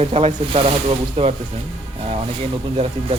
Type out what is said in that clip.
চালাইছেন তারা হয়তো বুঝতে পারতেছেন, অনেকেই নতুন যারা চিন্তা।